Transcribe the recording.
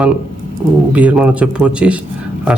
B এর মান হচ্ছে 25 আর।